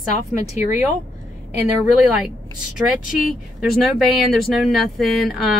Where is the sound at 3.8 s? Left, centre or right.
Centre.